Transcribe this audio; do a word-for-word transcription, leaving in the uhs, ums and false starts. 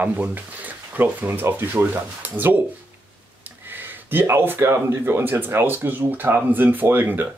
Und klopfen uns auf die Schultern. So, die Aufgaben, die wir uns jetzt rausgesucht haben, sind folgende.